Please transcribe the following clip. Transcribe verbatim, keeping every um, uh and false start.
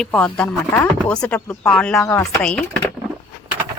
పోద్ది అనమాట. కోసేటప్పుడు పాలులాగా వస్తాయి.